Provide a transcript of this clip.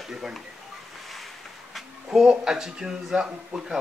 Ba ne. Ko a cikin zaɓuɓɓuka.